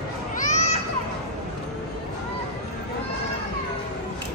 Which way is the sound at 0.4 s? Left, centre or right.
Left.